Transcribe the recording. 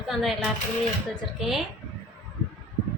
அந்த எல்லாத்துக்குமே எடுத்து வச்சுருக்கேன்.